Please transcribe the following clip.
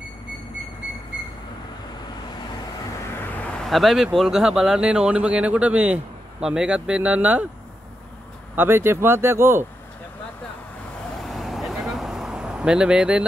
හැබැයි මේ පොල් ගහ බලන්න එන ඕනිම කෙනෙකුට මේ මම මේකත් පෙන්නන්නම්. අපේ චෙෆ් මහත්තයා කෝ? චෙෆ් මහත්තයා එන්නකම්. මෙන්න මේ දෙන්න.